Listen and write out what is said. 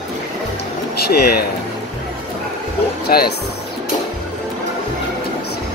그렇지. 잘했어.